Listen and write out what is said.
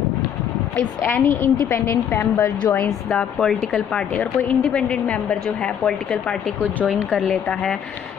If any independent member joins the political party, अगर कोई independent member जो है पॉलिटिकल पार्टी को ज्वाइन कर लेता है।